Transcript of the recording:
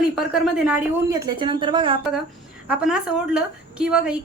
परकरमध्ये नाडी ओवून घेतल्याच्या नंतर बघा बघा आपण असं ओढलं की बघा.